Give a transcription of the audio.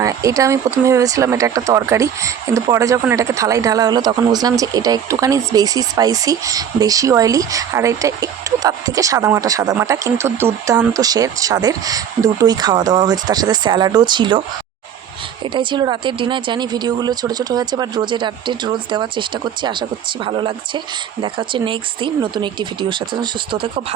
এটা আমি প্রথমে ভেবেছিলাম এটা একটা তরকারি, কিন্তু পরে যখন এটাকে থালায় ঢালা হলো তখন বুঝলাম যে এটা একটুখানি বেশি স্পাইসি, বেশি অয়েলি, আর এটা একটু তার থেকে সাদামাটা সাদামাটা, কিন্তু দুর্দান্ত স্বাদের দুটোই খাওয়া দাওয়া হয়েছে। তার সাথে স্যালাডও ছিল। এটাই ছিল রাতের ডিনার। জানি ভিডিওগুলো ছোটো ছোটো হয়েছে, বাট রোজের আপডেট রোজ দেওয়ার চেষ্টা করছি। আশা করছি ভালো লাগছে। দেখা হচ্ছে নেক্সট দিন নতুন একটি ভিডিওর সাথে। সুস্থ থেকো।